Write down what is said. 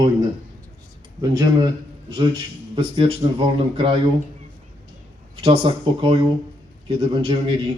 Wojny. Będziemy żyć w bezpiecznym, wolnym kraju, w czasach pokoju, kiedy będziemy mieli.